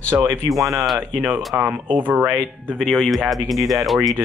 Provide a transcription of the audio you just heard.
So if you want to, overwrite the video you have, you can do that, or you